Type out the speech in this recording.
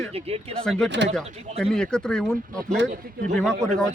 संघटना आहे त्या त्यांनी एकत्र येऊन आपले ही भीमा कोरेगाव.